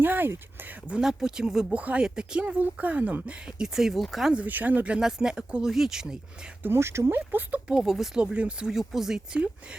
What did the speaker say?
Вона потім вибухає таким вулканом. І цей вулкан, звичайно, для нас не екологічний, тому що ми поступово висловлюємо свою позицію.